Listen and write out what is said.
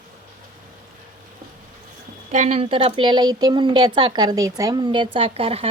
त्यानंतर आपल्याला इथे मुंड्याचा आकार द्यायचा आहे. मुंड्याचा आकार हा.